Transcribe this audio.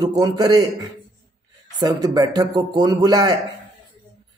कौन करे? संयुक्त बैठक को कौन बुलाए?